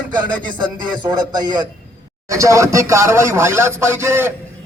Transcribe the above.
करण्याची संधी हे सोडत नाहीयेत. त्याच्यावरती कारवाई व्हायलाच पाहिजे.